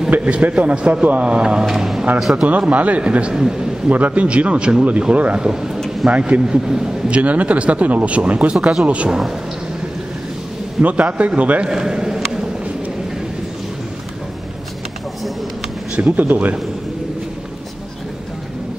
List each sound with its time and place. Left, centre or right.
0.2 s speech: right
1.7 s a man's voice: centre
2.7 s speech: right
3.0 s a man's voice: right
3.3 s a man's voice: centre
3.9 s speech: right
5.4 s a man's voice: centre
6.0 s speech: right
6.4 s a man's voice: centre
7.1 s speech: right
10.8 s speech: right
11.6 s a man's voice: centre
16.0 s speech: right